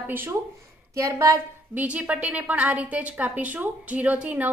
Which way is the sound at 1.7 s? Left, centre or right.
Right.